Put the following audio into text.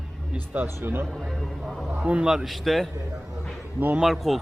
İstasyonu. Bunlar işte normal koltuk.